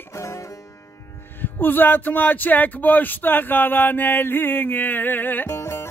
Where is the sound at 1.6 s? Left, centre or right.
Left.